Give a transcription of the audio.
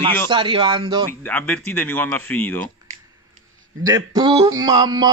Ma sta arrivando. Avvertitemi quando ha finito. The Puma.